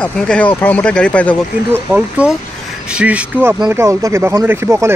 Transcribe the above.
আপোনালোকে সেই অফাৰৰ মতে গাড়ী পাই যাব। কিন্তু অল্ট' চিৰিজটো আপোনালোকে অল্ট' কেইবাখনো দেখিব, অকল।